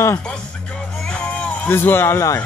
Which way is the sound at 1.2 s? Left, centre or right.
Centre.